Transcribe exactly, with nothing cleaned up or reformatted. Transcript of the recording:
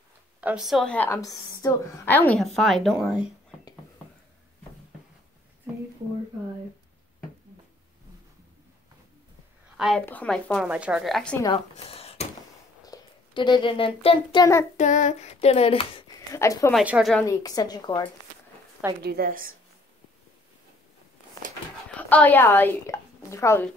I'm still ha- I'm still, I only have five, don't I? One, two, three, four, five. I put my phone on my charger. Actually, no. I just put my charger on the extension cord so I can do this. Oh yeah, you, you probably.